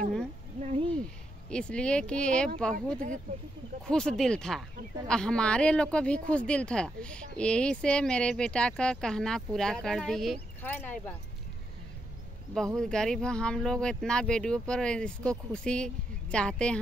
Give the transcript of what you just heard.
हूँ इसलिए कि ये बहुत खुश दिल था और हमारे लोग को भी खुश दिल था, यही से मेरे बेटा का कहना पूरा कर दिए। बहुत गरीब है हम लोग, इतना वीडियो पर इसको खुशी चाहते हैं।